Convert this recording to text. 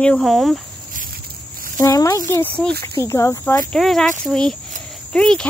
New home, and I might get a sneak peek of, but there's actually three.